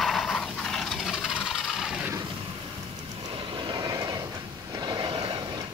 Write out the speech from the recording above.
(no speech)